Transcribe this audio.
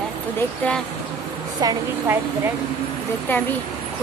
तो देखते हैं sandwich white bread, देखते हैं अभी।